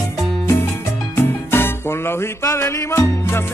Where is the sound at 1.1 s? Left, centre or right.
Left.